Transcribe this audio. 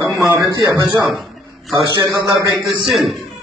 Ben muhabbeti yapacağım. Karşıyakalılar beklesin.